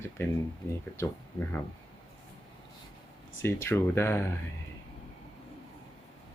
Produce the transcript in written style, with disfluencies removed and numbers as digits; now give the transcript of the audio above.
จะเป็นนี่กระจกนะครับ see through ได้